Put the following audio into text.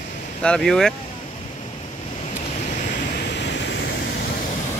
ତାର ଭ୍ୟୁ ହେ।